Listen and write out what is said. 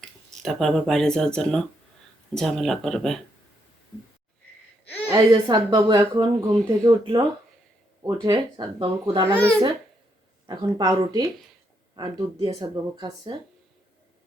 তারপর আবার বাইরে যাওয়ার জন্য ঝামেলা করবে। এই যে সাতবাবু এখন ঘুম থেকে উঠলো, উঠে সাতবাবু ক্ষুধা লাগেছে, এখন পাউরুটি আর দুধ দিয়ে সাতবাবু খাচ্ছে।